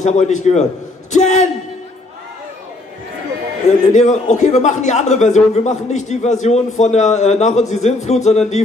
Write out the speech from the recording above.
Ich habe euch nicht gehört. Jen! Okay, wir machen die andere Version. Wir machen nicht die Version von der Nach uns die Sintflut, sondern die